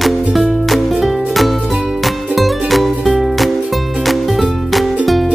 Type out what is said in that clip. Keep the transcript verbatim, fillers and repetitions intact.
(no speech)